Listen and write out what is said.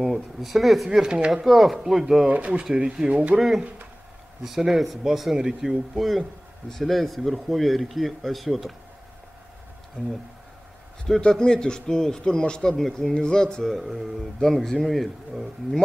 Вот. Заселяется верхняя Ока вплоть до устья реки Угры, заселяется бассейн реки Упы, заселяется верховье реки Осетр. Вот. Стоит отметить, что столь масштабная колонизация данных земель не